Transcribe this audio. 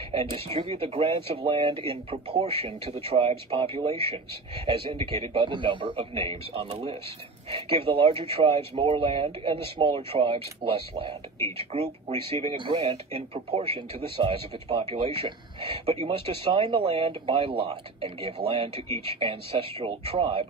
And distribute the grants of land in proportion to the tribe's populations, as indicated by the number of names on the list. Give the larger tribes more land and the smaller tribes less land, each group receiving a grant in proportion to the size of its population. But you must assign the land by lot and give land to each ancestral tribe.